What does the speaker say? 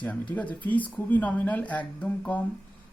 আমি, ঠিক আছে? ফিস খুবই নমিনাল, একদম কম।